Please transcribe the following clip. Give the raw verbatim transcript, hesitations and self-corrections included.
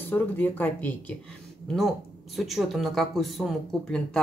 сорок две копейки. Но с учетом, на какую сумму куплен товар,